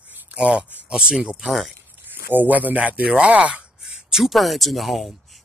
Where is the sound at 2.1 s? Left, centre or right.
Right; by 4.3 s centre.